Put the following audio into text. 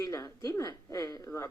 Değil mi? Var.